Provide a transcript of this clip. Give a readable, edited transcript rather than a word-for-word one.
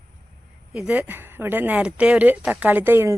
ഇത് ഇവിടെ നേരത്തെ ഒരു തക്കാളി തൈ ഉണ്ട്.